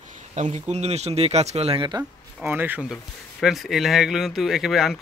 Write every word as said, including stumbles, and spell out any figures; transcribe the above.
এমনকি কুন্দন স্টোন দিয়ে কাজ করা লেহেঙ্গাটা অনেক সুন্দর। ফ্রেন্ডস, এই লেহেঙ্গাগুলো কিন্তু একেবারে।